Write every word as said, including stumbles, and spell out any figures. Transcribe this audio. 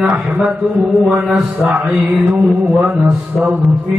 نحمده ونستعينه ونستغفره.